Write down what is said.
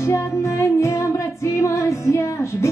Беспощадная необратимость, я ж.